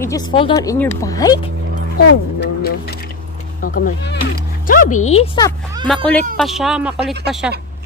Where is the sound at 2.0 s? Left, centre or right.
Left.